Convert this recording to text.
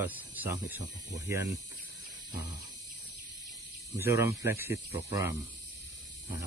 2019 hian Mizoram Flagship Programme.